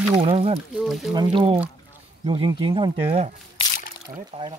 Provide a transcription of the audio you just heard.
อยู่นะเพื่อน มันอยู่จริงๆถ้ามันเจอ มันไม่ไปหรอก